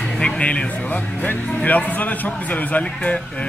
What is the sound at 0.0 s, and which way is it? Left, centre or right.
Speech, centre.